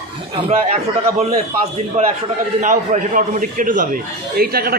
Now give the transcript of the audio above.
আমরা 100 টাকা বললে 5 দিন পর 100 টাকা যদি নাও পাই, সেটা অটোমেটিক কেটে যাবে। এই টাকাটা।